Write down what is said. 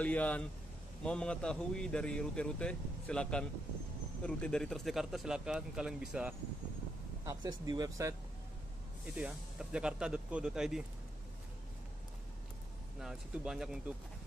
Kalian mau mengetahui dari rute-rute, silakan rute dari Transjakarta, silakan kalian bisa akses di website itu ya, transjakarta.co.id. Nah, situ banyak untuk